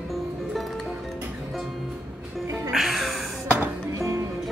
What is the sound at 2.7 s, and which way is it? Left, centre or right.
Music, centre.